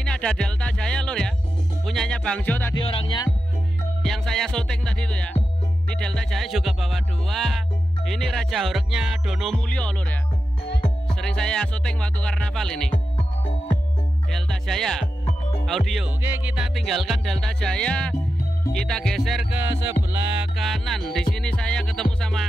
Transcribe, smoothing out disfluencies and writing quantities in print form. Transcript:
Ini ada Delta Jaya lur ya. Punyanya Bang Jo tadi orangnya yang saya syuting tadi itu ya. Ini Delta Jaya juga bawa dua. Ini Raja Horeknya Donomulyo lur ya. Sering saya syuting waktu karnaval ini. Delta Jaya Audio. Oke, kita tinggalkan Delta Jaya, kita geser ke sebelah kanan. Di sini saya ketemu sama